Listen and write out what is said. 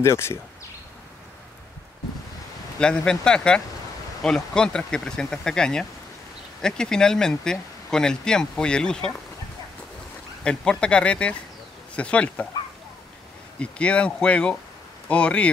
De óxido. Las desventajas o los contras que presenta esta caña es que finalmente, con el tiempo y el uso, el portacarretes se suelta y queda un juego horrible.